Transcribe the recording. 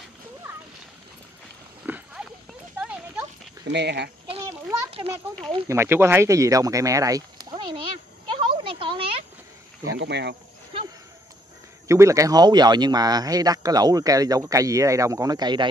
Đúng rồi. Hỏi gì chứ cái chỗ này nè chú. Cây me hả? Cây me bự lắm, cây me cổ thụ. Nhưng mà chú có thấy cái gì đâu mà cây me ở đây? Chỗ này nè, cái hố này còn nè. Còn gốc me không? Không. Chú biết là cái hố rồi nhưng mà thấy đất cái lỗ cây đâu có cây gì ở đây đâu mà con nói cây ở đây.